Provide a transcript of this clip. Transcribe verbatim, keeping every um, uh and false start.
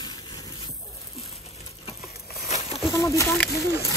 Pakita mo dito, anak, dali.